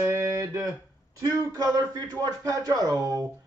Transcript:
Two-color Future Watch patch auto.